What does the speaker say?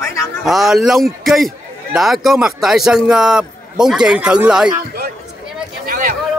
Long Kỳ đã có mặt tại sân bóng chuyền Thuận Lợi.